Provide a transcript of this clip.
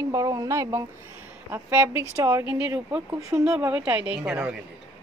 বড় ওড়না এবং ফ্যাব্রিক্সটা অর্গেন্ডির উপর খুব সুন্দরভাবে টাই ডাই করা।